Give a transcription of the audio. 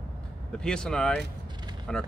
The PSNI on our